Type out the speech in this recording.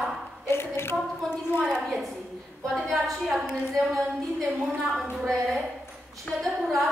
este de fapt continuarea vieții. Poate de aceea Dumnezeu ne întinde mâna în durere și ne dă curaj.